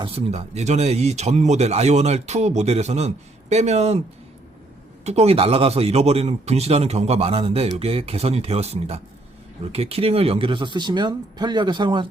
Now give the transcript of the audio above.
않습니다. 예전에 이 전 모델 i1R2 모델에서는 빼면 뚜껑이 날아가서 잃어버리는 분실하는 경우가 많았는데 이게 개선이 되었습니다. 이렇게 키링을 연결해서 쓰시면 편리하게 사용할